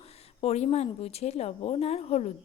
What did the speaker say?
পরিমাণ বুঝে লবণ আর হলুদ।